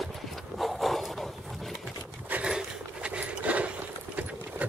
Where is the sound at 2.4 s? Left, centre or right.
Centre.